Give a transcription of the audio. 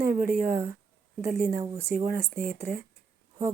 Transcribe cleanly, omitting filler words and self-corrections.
ವಿಡಿಯೋದಲ್ಲಿ ನಾವು ಸಿಗೋಣ ಸ್ನೇಹಿತರೆ.